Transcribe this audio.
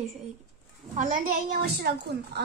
Aralarında en yavaşı Rakun.